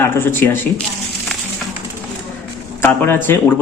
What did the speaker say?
1886। তারপরে আছে।